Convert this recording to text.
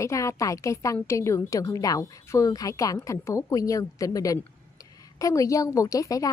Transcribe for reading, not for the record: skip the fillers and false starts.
Xảy ra tại cây xăng trên đường Trần Hưng Đạo, phường Hải Cảng, thành phố Quy Nhơn, tỉnh Bình Định. Theo người dân, vụ cháy xảy ra.